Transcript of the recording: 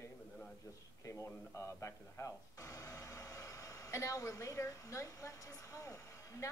And then I just came on back to the house. An hour later, Knight left his home.